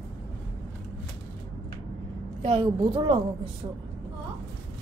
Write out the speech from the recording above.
야, 이거 못 올라가겠어. 어?